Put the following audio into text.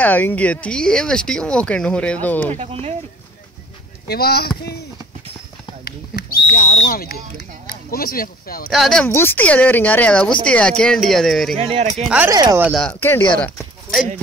އިނގޭ ތީ އެއްވެސް ޓީމް ވޯކެއް ނުހުރޭ ދޯ. ދެން ބުސްތިޔަ ދެވެރިން އަރޭ، ބުސްތިޔަ ކޭންޑިޔާ ދެވެރިން. އަރޭ ވަލާ، ކޭންޑި އަރާ.